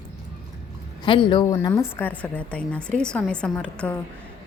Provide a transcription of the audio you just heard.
Hello, नमस्कार सगळ्या ताईंना, श्री स्वामी समर्थ.